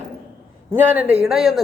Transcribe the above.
ഞാൻ എന്റെ ഇണയെന്ന്.